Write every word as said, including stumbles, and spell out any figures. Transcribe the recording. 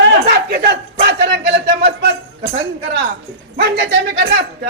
केशात प्राचरण केलं त्या मस्पत कथन करा, म्हणजे ते मी करणार.